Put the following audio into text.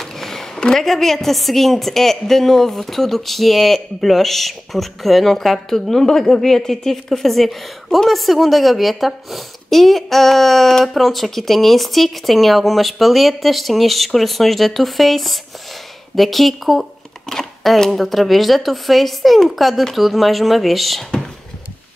Na gaveta seguinte é de novo tudo o que é blush, porque não cabe tudo numa gaveta e tive que fazer uma segunda gaveta. E pronto, aqui tem em stick, tem algumas paletas, tem estes corações da Too Faced, da Kiko, ainda outra vez da Too Faced, tem um bocado de tudo mais uma vez.